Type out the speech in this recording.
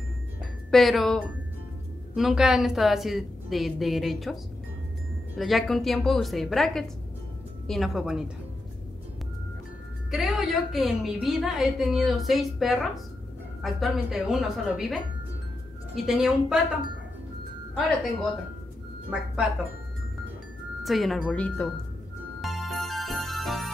Pero nunca han estado así de derechos, ya que un tiempo usé brackets y no fue bonito. Creo yo que en mi vida he tenido 6 perros. Actualmente uno solo vive. Y tenía un pato. Ahora tengo otro, MacPato. Soy un arbolito.